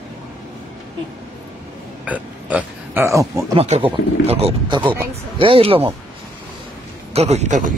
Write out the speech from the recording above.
ಅಮ್ಮ ಕರ್ಕೋಪ ಕರ್ಕೋಪ ಕರ್ಕೋಪ. ಏ ಇಲ್ಲಮ್ಮ, ಕರ್ಕೋಗಿ ಕರ್ಕೋಗಿ.